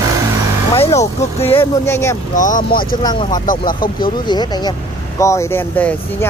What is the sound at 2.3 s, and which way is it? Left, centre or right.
Speech, left.